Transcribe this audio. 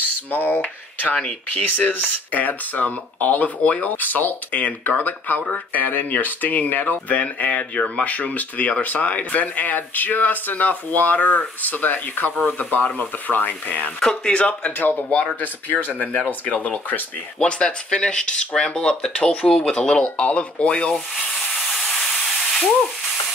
Small, tiny pieces. Add some olive oil, salt, and garlic powder. Add in your stinging nettle. Then add your mushrooms to the other side. Then add just enough water so that you cover the bottom of the frying pan. Cook these up until the water disappears and the nettles get a little crispy. Once that's finished, scramble up the tofu with a little olive oil. Woo!